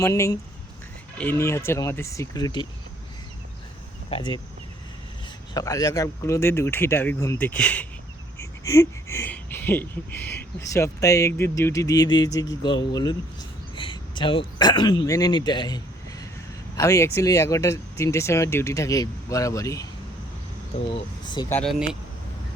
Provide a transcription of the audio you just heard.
Morning. এই নিয়ে হচ্ছে আমাদের সিকিউরিটি কাজের। সকাল সকাল কোনোদিন উঠি না আমি ঘুম থেকে। সপ্তাহে একদিন ডিউটি দিয়ে দিয়েছে, কি করবো বলুন, যাও মেনে নিতে হয়। আমি অ্যাকচুয়ালি 11টা 3টের সময় ডিউটি থাকে বরাবরই, তো সে কারণে।